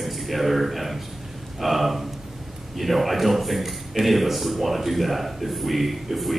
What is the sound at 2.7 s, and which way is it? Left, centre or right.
A man's voice, centre.